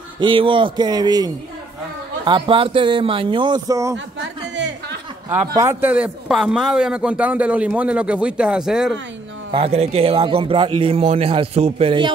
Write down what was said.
Y vos, Kevin, aparte de mañoso, aparte de pasmado, ya me contaron de los limones lo que fuiste a hacer. Ay, no. ¿Ah, cree que va a comprar limones al súper?